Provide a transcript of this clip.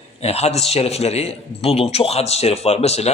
Hadis-i şerifleri bulun. Çok hadis-i şerif var. Mesela.